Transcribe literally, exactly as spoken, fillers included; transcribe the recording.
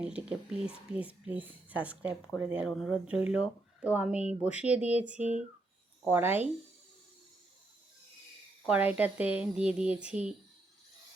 চ্যানেলটিকে please please please subscribe করে দেওয়ার অনুরোধ রইল। তো আমি বসিয়ে দিয়েছি কড়াই, কড়াইটাতে দিয়ে দিয়েছি।